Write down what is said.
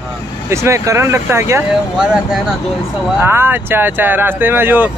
इसमें करंट लगता है क्या? वायर आता है ना, जो ऐसा वायर। अच्छा, रास्ते में जो।